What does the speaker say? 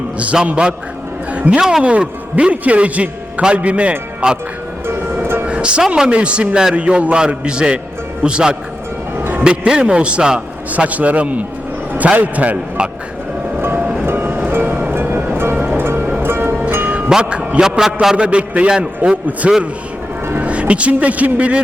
Zambak, ne olur bir kerecik kalbime ak. Sanma mevsimler yollar bize uzak. Beklerim olsa saçlarım tel tel ak. Bak yapraklarda bekleyen o ıtır, içinde kim bilir.